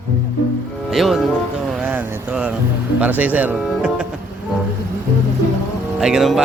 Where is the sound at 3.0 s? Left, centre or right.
Right.